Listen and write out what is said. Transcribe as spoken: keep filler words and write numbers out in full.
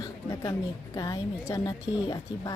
แล้วก็มีไกด์มีเจ้าหน้าที่อธิบาย